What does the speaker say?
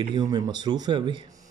में मसरूफ़ है अभी।